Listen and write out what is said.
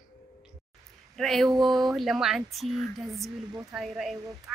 ረአይዎ ለማዓንቲ ደስ ዝብል ቦታ ይረአይዎ።